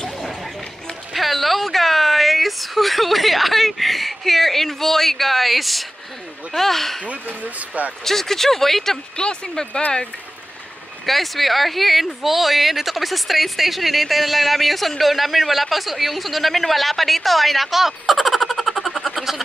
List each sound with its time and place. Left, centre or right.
0.2 s a sound: centre
1.1 s a woman's voice: centre
7.2 s speech: right
8.0 s speech: centre
9.1 s speech: left
11.1 s speech: centre